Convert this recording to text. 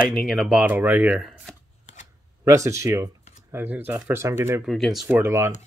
Lightning in a bottle right here. Rusted Shield. I think it's our first time getting it. We're getting scored a lot.